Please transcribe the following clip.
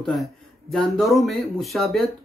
होता है। जानदारों में मुशाबहत।